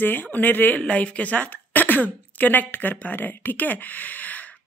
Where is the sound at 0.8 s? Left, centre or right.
Left.